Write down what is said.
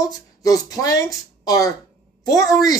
Those planks are for a reason.